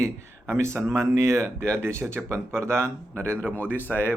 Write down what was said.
आम्ही सन्माननीय या देशाचे पंतप्रधान नरेंद्र मोदी साहेब.